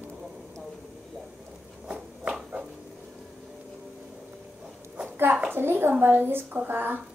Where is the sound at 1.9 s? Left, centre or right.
Centre.